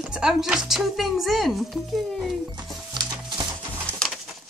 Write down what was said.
I'm just two things in. Yay.